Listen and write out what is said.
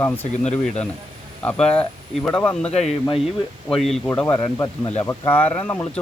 താമസിക്കുന്നൊരു വീടാണ്. അപ്പോൾ ഇവിടെ വന്നു കഴിയുമ്പോൾ ഈ വഴിയിൽ കൂടെ വരാൻ പറ്റുന്നില്ല. അപ്പോൾ കാരണം നമ്മൾ